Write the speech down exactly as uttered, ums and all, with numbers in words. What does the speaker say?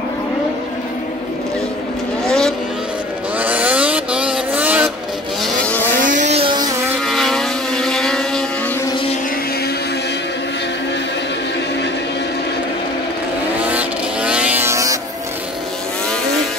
(no speech)